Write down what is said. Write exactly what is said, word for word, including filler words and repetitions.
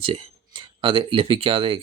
അത് ലഭിക്കാതെ.